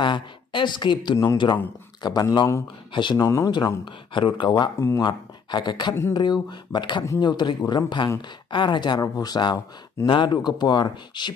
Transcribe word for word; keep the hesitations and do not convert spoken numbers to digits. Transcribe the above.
Escape to Nongjrong ka banlong hasinong Nongjrong harut ka wa umngot ha ka khat riu bat khat nyau tarik urempang arajar pusau nadu kapor.